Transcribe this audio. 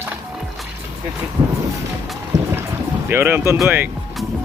เดี๋ยวเริ่มต้นด้วย